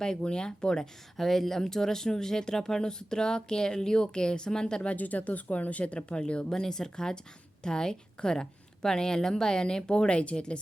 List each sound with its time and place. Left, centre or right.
0.0 s speech: left
4.9 s speech: left
6.5 s a woman's voice: centre